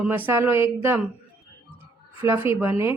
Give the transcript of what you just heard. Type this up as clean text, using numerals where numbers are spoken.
મસાલો એકદમ ફ્લફી બને.